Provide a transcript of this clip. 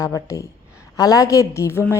కాబట్టి. అలాగే దివ్యమైన.